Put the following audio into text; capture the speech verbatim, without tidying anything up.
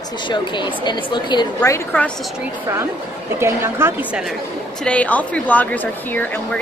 To showcase, and it's located right across the street from the Gangneung Hockey Center. Today, all three bloggers are here, and we're